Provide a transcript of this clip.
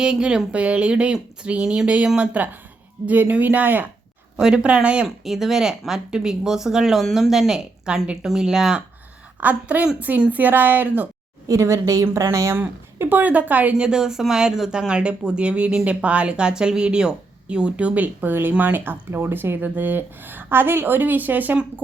എങ്കിലും പേളിയുടെയും ശ്രീനിയുടെയും അത്ര ജെനുവിനായ ഒരു പ്രണയം ഇതുവരെ മറ്റു ബിഗ് ബോസുകളിലൊന്നും തന്നെ കണ്ടിട്ടുമില്ല. അത്രയും സിൻസിയറായിരുന്നു ഇരുവരുടെയും പ്രണയം. ഇപ്പോഴിതാ കഴിഞ്ഞ ദിവസമായിരുന്നു തങ്ങളുടെ പുതിയ വീടിന്റെ പാലുകാച്ചൽ വീഡിയോ യൂട്യൂബിൽ പേളിമാണി അപ്ലോഡ് ചെയ്തത്. അതിൽ ഒരു വിശേഷം.